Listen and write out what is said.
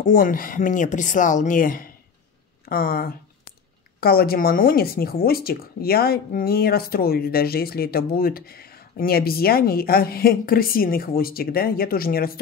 Он мне прислал не Каладиманонис, не хвостик. Я не расстроюсь даже, если это будет не обезьяний, а крысиный хвостик, да. Я тоже не расстроюсь.